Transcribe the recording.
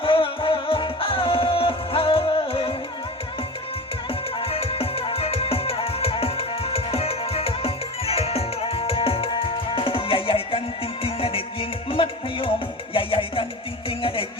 ใหญ่ๆ กันจริงๆ นะเด็กหญิงมัธยม ใหญ่ๆ กันจริงๆ นะเด็ก